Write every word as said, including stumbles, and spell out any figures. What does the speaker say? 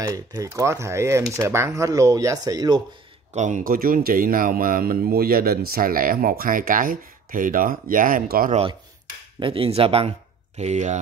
Thì có thể em sẽ bán hết lô giá sỉ luôn. Còn cô chú anh chị nào mà mình mua gia đình xài lẻ một hai cái thì đó, giá em có rồi. Made in Japan thì.